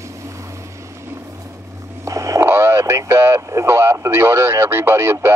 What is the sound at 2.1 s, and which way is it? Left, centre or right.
Speech, right.